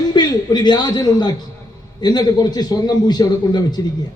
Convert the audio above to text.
ഒരു വ്യാജനുണ്ടാക്കി, എന്നിട്ട് കുറച്ച് സ്വർണം പൂശി അവിടെ കൊണ്ട് വെച്ചിരിക്കുക.